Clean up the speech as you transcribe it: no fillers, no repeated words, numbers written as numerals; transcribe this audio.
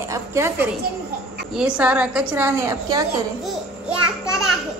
अब क्या करें? ये सारा कचरा है, अब क्या करें?